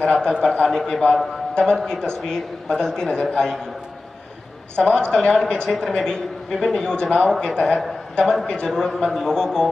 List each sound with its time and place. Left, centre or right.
0.0 s a man's voice: centre
4.7 s a man's voice: centre